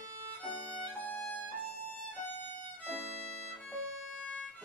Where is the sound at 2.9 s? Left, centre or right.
Right.